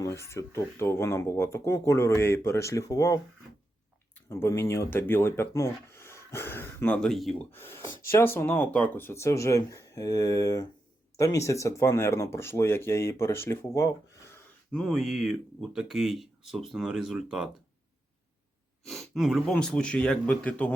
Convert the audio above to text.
Тобто вона була такого кольору, я її перешліфував, бо мені оте біле пятно надоїло. Зараз вона отак ось. Це вже та місяця два, мабуть, пройшло, як я її перешліфував. Ну і отакий, собственно, результат. Ну, в будь-якому случае, як би ти того.